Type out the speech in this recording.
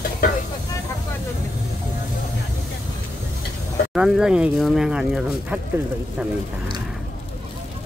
난장에 유명한 이런 닭들도 있답니다.